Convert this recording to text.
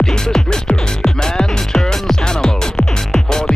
Deepest mystery. Man turns animal. For the